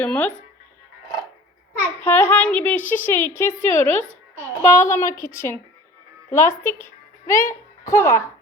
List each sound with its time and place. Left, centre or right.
0.0 s speech: centre
2.0 s a woman's voice: centre
6.3 s a woman's voice: centre